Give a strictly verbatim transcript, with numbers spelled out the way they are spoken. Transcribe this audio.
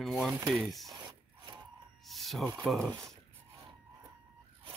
In one piece. So close.